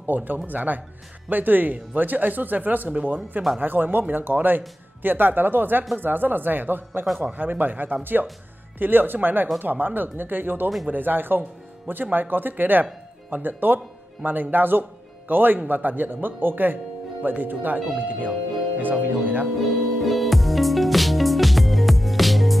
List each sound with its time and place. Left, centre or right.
0.0 s speech: right
3.6 s speech: right
20.0 s music: centre